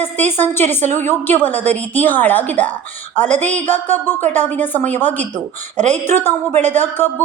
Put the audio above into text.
ರಸ್ತೆ ಸಂಚರಿಸಲು ಯೋಗ್ಯವಲ್ಲದ ರೀತಿ ಹಾಳಾಗಿದೆ. ಅಲ್ಲದೆ ಈಗ ಕಬ್ಬು ಕಟಾವಿನ ಸಮಯವಾಗಿದ್ದು, ರೈತರು ತಾವು ಬೆಳೆದ ಕಬ್ಬು.